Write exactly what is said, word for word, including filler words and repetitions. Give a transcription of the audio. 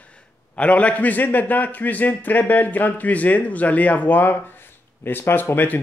Alors la cuisine maintenant, cuisine, très belle, grande cuisine. Vous allez avoir l'espace pour mettre une